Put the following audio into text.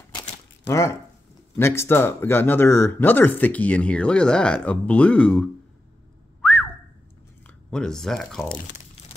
All right, next up, we got another thickie in here. Look at that, a blue. What is that called?